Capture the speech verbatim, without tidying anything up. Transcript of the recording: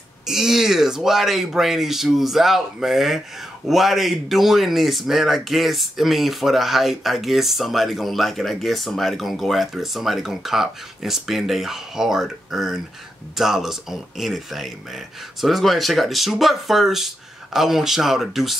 Is? Why they bring these shoes out, man? Why they doing this, man? I guess, I mean, for the hype, I guess somebody gonna like it. I guess somebody gonna go after it. Somebody gonna cop and spend their hard-earned dollars on anything, man. So let's go ahead and check out the shoe. But first, I want y'all to do